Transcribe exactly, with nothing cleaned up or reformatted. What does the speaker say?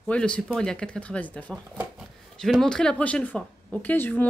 Oui, le support, il est à quatre quatre-vingt-dix-neuf. Hein. Je vais le montrer la prochaine fois. Ok, je vais vous montrer.